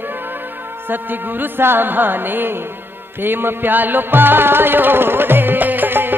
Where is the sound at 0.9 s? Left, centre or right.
Right.